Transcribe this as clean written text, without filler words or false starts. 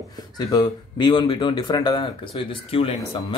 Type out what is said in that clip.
So இப்போ B1 B2 டிஃப்ரெண்ட்டாக தான் இருக்குது. ஸோ இது skew line sum.